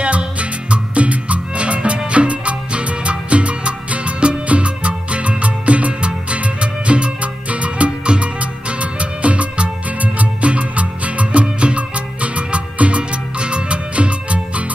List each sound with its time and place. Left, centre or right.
0.0 s music: right